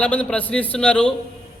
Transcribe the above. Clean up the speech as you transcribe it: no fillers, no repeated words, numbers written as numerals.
చాలామంది ప్రశ్నిస్తున్నారు.